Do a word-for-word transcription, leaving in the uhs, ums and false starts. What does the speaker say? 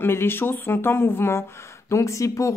Mais les choses sont en mouvement. Donc si pour